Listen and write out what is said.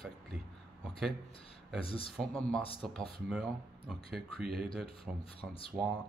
Perfectly. Okay, this is from a master parfumeur, okay, created from Francois